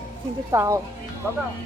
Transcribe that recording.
কিন্তু তাও।